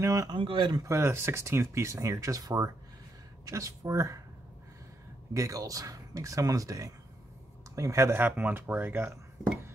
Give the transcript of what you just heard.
You know what? I'm going to go ahead and put a 16th piece in here just for giggles. Make someone's day. I think I've had that happen once where I got